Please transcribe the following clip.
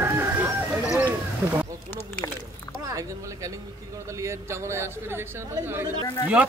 কোনো বুঝে লাগে না। একজন বলে ক্যানিং বিক্রি করো, তাহলে এর জামানায় আসবে রিজেকশন।